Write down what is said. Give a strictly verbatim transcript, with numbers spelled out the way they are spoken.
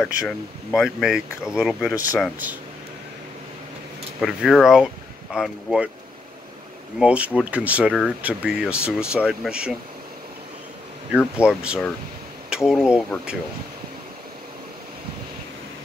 Protection might make a little bit of sense. But if you're out on what most would consider to be a suicide mission, earplugs are total overkill.